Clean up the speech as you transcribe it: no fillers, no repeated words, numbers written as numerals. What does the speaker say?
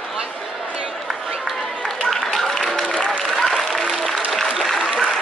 1, 2, 3.